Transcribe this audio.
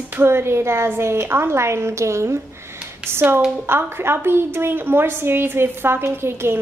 Put it as a online game. So I'll be doing more series with Falconkid Gaming.